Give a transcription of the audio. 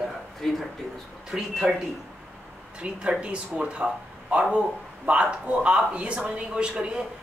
330 330 score था। और वो बात को आप ये समझने की कोशिश करिए।